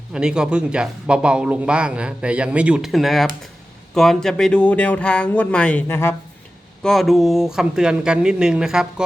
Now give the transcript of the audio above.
อันนี้ก็เพิ่งจะเบาๆลงบ้างนะแต่ยังไม่หยุดนะครับ ก่อนจะไปดูแนวทางงวดใหม่นะครับ ก็ดูคำเตือนกันนิดนึงนะครับ